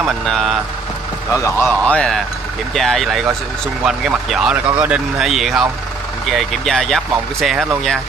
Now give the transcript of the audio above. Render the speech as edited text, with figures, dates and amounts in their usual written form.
Mình gõ gõ gõ này nè, kiểm tra với lại coi xung quanh cái mặt vỏ là có đinh hay gì không. Mình kiểm tra giáp vòng cái xe hết luôn nha.